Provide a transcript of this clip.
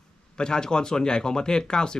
ประชากรส่วนใหญ่ของประเทศ